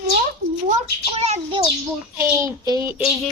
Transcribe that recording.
এই এই এই যে।